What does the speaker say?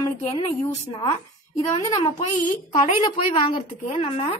நம்மளுக்கு என்ன யூஸ்னா, இதை வந்து நம்ம போய் கடையில போய் வாங்குறதுக்கு நம்ம